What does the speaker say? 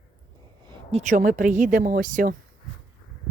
Нічого, ми приїдемо ось.